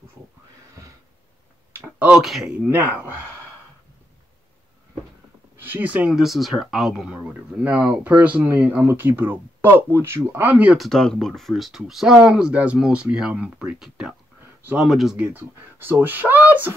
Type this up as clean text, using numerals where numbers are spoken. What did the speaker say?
Before. Okay, now she's saying this is her album or whatever. Now, personally, I'm gonna keep it a buck with you. I'm here to talk about the first two songs. That's mostly how I'm gonna break it down. So I'm gonna just get to it. So, shots.